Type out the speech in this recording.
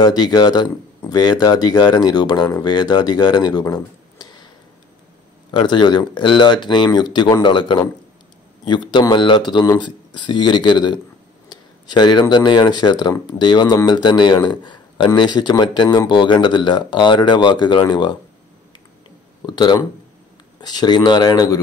വേദാധികാര നിരൂപണമാണ്. വേദാധികാര നിരൂപണം. അടുത്ത ചോദ്യം, എല്ലാറ്റിനെയും യുക്തി കൊണ്ടളക്കണം, യുക്തമല്ലാത്തതൊന്നും സ്വീകരിക്കരുത്. ശരീരം തന്നെയാണ് ക്ഷേത്രം, ദൈവം നമ്മിൽ തന്നെയാണ്, അന്വേഷിച്ച് മറ്റെങ്ങും പോകേണ്ടതില്ല. ആരുടെ വാക്കുകളാണിവ? ഉത്തരം ശ്രീനാരായണ ഗുരു.